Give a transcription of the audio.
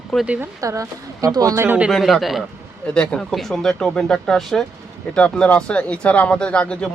করে দিবেন, তারা কিন্তু অনলাইনেও ডেলিভারি দেয়। দেখেন খুব সুন্দর একটা ওভেন ঢাকনা আসে, এটা আপনার আছে। এছাড়া আমাদের আগে যে